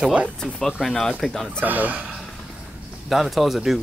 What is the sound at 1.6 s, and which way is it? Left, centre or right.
Speech, right.